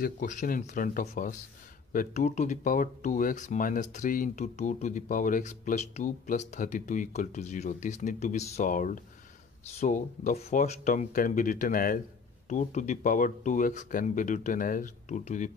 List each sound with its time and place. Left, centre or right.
0.0 s speech: left